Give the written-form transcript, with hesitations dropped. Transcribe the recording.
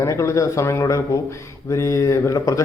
അങ്ങനെയൊക്കെയുള്ള സമയങ്ങളിലൂടെ പോകും. ഇവരുടെ.